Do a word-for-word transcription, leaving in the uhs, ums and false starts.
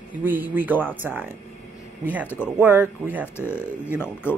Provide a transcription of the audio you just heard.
We, we go outside. We have to go to work. We have to, you know, go